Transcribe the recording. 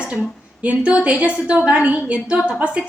కష్టము. ఎంతో తేజస్సుతో గాని, ఎంతో తపస్సు.